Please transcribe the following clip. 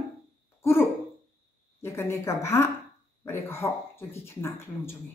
kurup ïa kane ka bhah bad ïa ka hok jong ki khynnah khyllung jong ngi.